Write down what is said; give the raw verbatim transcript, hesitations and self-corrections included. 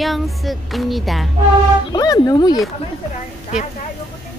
영숙입니다. 어머, 너무 예쁘다. 예쁘.